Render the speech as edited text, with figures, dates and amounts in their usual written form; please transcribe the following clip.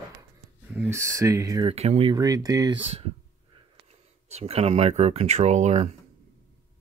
Let me see here. Can we read these? Some kind of microcontroller.